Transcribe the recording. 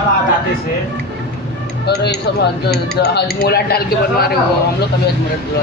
दाते से। अरे ये सब हाजमोला डाल के बनवा रहे हो, हम लोग कभी हाजमोला।